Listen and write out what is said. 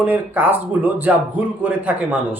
কাজগুলো যা ভুল করে থাকে মানুষ।